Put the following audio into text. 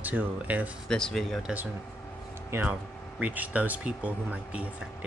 Too, if this video doesn't, you know, reach those people who might be affected.